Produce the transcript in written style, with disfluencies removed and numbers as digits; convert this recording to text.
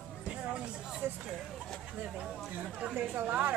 Her only sister living, but there's a lot.